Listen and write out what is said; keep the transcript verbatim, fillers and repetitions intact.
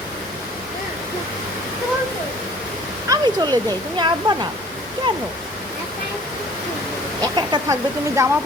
আমি চলে যাই, তুমি আসবা না কেন? একা একা থাকবে তুমি জামা।